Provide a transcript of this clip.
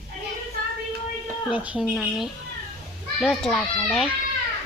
Lakshmi mummy રોટલા કરે.